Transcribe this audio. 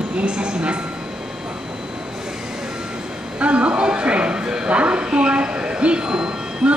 停車します。 A local train bound for Gifu will